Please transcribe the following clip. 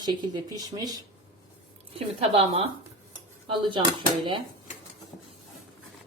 Şekilde pişmiş. Şimdi tabağıma alacağım şöyle.